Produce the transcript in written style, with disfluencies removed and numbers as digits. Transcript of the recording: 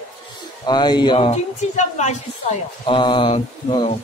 김치전 맛있어요. No.